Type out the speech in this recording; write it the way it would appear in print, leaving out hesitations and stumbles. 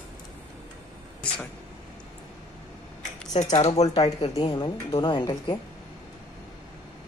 Sir चारों bolt tight कर दिए हैं मैंने दोनों हैंडल के।